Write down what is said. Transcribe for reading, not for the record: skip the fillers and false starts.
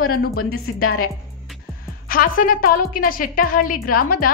ಬಂಧಿಸಿದ್ದಾರೆ. ಹಾಸನ ತಾಲೂಕಿನ ಶೆಟ್ಟಹಳ್ಳಿ ಗ್ರಾಮದ